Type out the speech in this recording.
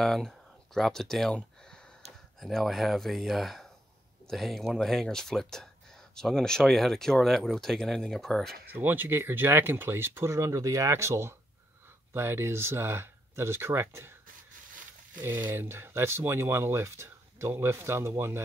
On, dropped it down, and now I have one of the hangers flipped. So I'm going to show you how to cure that without taking anything apart. So once you get your jack in place, put it under the axle that is correct, and that's the one you want to lift. Don't lift on the one.